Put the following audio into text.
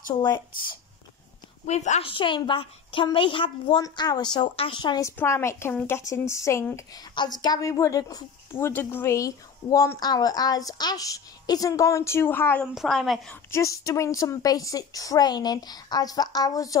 It. With Ash saying that, can they have 1 hour so Ash and his Primeape can get in sync? As Gary would agree, 1 hour, as Ash isn't going too hard on Primeape, just doing some basic training, as the hour's